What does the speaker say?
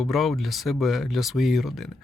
Обрав для себе, для своєї родини.